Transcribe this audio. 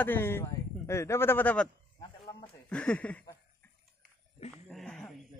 Ini. Dapat, dapat, dapat. Ngantek lemes ya.